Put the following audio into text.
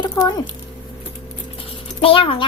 ทุกคน แม่ย่าของ